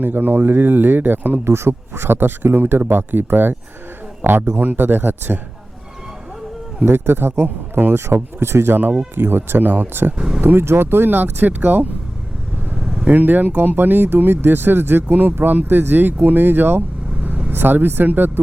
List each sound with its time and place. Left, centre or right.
0.0 s speech: right
1.6 s a man's voice: right
6.8 s speech: right
7.4 s speech: right
9.1 s speech: right
10.2 s speech: centre
10.4 s speech: right
11.1 s speech: right
12.7 s vehicle: right
13.1 s speech: right
15.0 s speech: right
15.8 s speech: right
17.2 s vehicle: right
17.5 s speech: right